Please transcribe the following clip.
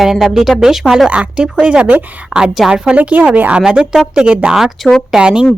And লাভলিটা বেশ ভালো active হয়ে যাবে। আর যার ফলে কি হবে, আমাদের ত্বক থেকে দাগ ছোপ, ট্যানিং।